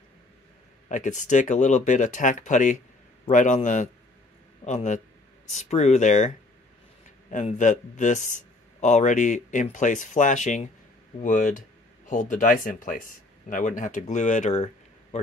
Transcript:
I could stick a little bit of tack putty right on the sprue there, and that this already in place flashing would hold the dice in place, and I wouldn't have to glue it or